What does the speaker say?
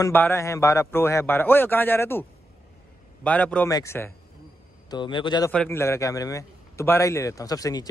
12 है, 12 प्रो है, 12, ओए कहाँ जा रहा है तू? 12 प्रो मैक्स है, तो मेरे को ज़्यादा फर्क नहीं लग रहा कैमरे में, तो 12 ही ले लेता हूँ सबसे नीचे।